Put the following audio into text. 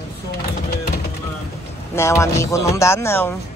Não, amigo, não dá não.